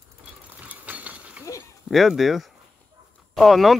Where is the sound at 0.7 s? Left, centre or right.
Right.